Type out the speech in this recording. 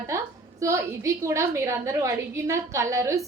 So ఇది కూడా మీరందరూ అడిగిన కలరు.